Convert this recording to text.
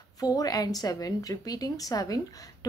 4 and 7, repeating 7.